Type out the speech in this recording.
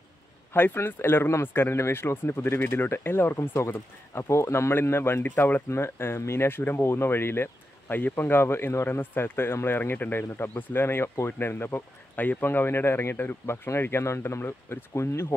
Hi friends, എല്ലാവർക്കും നമസ്കാരം. രമേശ് വ്ലോഗ്സിന്റെ പുതിയൊരു വീഡിയോയിലോട്ട് എല്ലാവർക്കും സ്വാഗതം. അപ്പോൾ നമ്മളിന്ന് വണ്ടിത്താവളത്തിൽ നിന്ന് മീനാക്ഷീപുരം പോകുന്ന വഴിയിൽ അയ്യപ്പൻകാവ് എന്ന് പറയുന്ന സ്ഥലത്ത് നമ്മൾ ഇറങ്ങിയിട്ടുണ്ടായിരുന്നു കേട്ടോ. ബസ്സിലാണ് പോയിട്ടുണ്ടായിരുന്നത്. അപ്പോൾ അയ്യപ്പൻകാവിന്റെ ഇറങ്ങിയിട്ട് ഒരു ഭക്ഷണം കഴിക്കാമെന്ന് പറഞ്ഞിട്ട് നമ്മൾ ഒരു കുഞ്ഞു